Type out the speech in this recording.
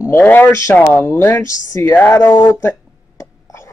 Marshawn Lynch, Seattle.